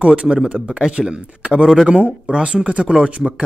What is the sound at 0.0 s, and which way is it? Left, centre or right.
Speech, right.